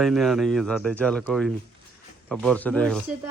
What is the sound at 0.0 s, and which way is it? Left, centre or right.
A man's voice, centre.